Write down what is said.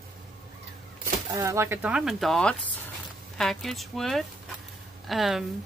Like a Diamond Dotz package would.